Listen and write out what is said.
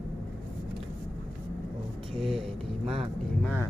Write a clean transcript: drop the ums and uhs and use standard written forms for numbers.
โอเค ดีมาก ดีมาก